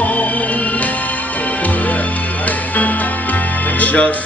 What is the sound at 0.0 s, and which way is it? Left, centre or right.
Music, left.